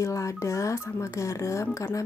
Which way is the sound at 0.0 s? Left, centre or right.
Left.